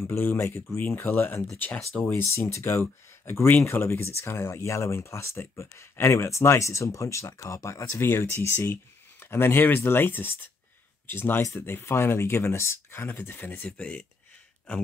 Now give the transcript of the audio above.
Blue make a green colour, and the chest always seemed to go a green colour because it's kind of like yellowing plastic. But anyway, it's nice. It's unpunched, that card back. That's VOTC. And then here is the latest, which is nice that they've finally given us kind of a definitive, but I'm